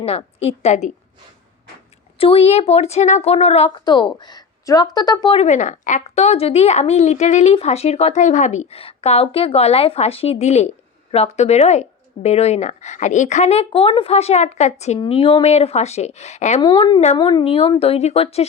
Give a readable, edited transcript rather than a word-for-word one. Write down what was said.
না ইত্যাদি। চুইয়ে পড়ছে না কোনো রক্ত, রক্ত তো পড়বে না। এক তো যদি আমি লিটারেলি ফাঁসির কথাই ভাবি, কাউকে গলায় ফাঁসি দিলে রক্ত বেরোয়? বেরোয় না। আর এখানে কোন ফাঁসে আটকাচ্ছে? নিয়মের ফাঁসে। এমন এমন নিয়ম তৈরি করছে।